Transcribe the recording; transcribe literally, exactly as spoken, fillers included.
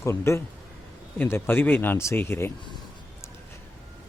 கொண்டு இந்த பதிவை நான் செய்கிறேன்.